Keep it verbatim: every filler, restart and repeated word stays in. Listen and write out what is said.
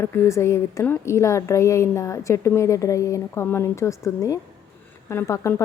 Use అయ్యే విత్తనం ఇలా డ్రై అయిన చెట్టు మీద డ్రై అయిన కొమ్మ నుంచి వస్తుంది. మనం పక్కన.